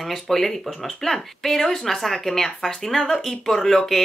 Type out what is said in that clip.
spoiler y pues no es plan. Pero es una saga que me ha fascinado y por lo que